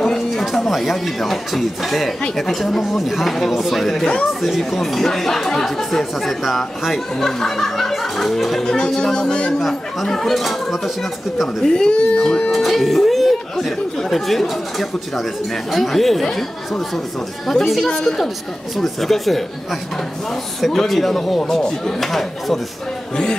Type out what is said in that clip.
こちらのがヤギのチーズで、こちらの方にハーブを添えて包み込んで熟成させた、はい、ものになります。こちらの方が、これは私が作ったので、特に名前はない。こっち？いや、こちらですね。はい、そうです、そうです、そうです。私が作ったんですか？そうです。自家製。はい。で、こちらの方の、はい、そうです。